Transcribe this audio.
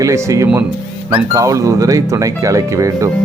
வேலை செய்யும் முன் நம் காவல் தூதரை துணைக்கு அழைக்க வேண்டும்.